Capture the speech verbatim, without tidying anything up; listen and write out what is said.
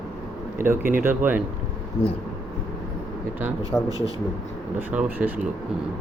এটাও কি neutral point? না। এটা এটা সর্বশেষ লুপ। এটা সর্বশেষ লুপ। হুম।